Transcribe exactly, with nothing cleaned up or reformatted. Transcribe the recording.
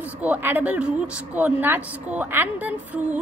को, edible roots को, nuts को and then fruit.